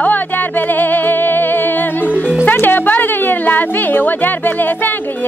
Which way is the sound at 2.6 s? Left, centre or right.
Left.